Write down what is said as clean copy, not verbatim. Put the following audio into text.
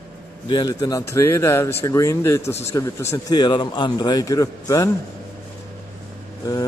Det är en liten entré där, vi ska gå in dit och så ska vi presentera de andra i gruppen.